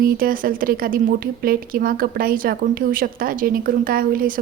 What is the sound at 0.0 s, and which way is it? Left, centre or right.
Speech, right.